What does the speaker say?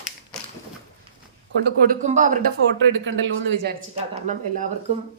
കൊണ്ട് കൊടുക്കുമ്പോൾ അവരുടെ ഫോട്ടോ എടുക്കണ്ടല്ലോ എന്ന് വിചാരിച്ചിട്ടാ. കാരണം എല്ലാവർക്കും.